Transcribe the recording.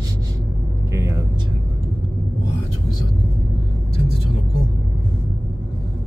괜히 안 참. 와, 저기서 텐트 쳐놓고.